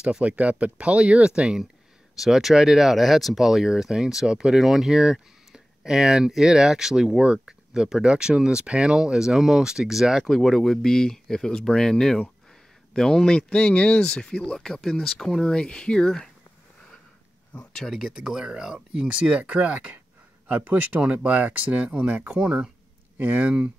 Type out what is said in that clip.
Stuff like that, but polyurethane. So I tried it out. I had some polyurethane, so I put it on here and it actually worked. The production on this panel is almost exactly what it would be if it was brand new. The only thing is, if you look up in this corner right here, I'll try to get the glare out. You can see that crack. I pushed on it by accident on that corner and